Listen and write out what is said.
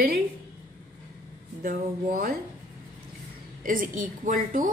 Build the wall is equal to.